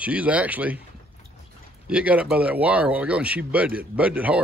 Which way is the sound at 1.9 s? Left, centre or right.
Centre.